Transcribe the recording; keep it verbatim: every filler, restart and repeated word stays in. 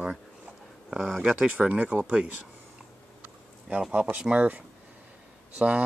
Uh, I got these for a nickel a piece. Got a Papa Smurf sign.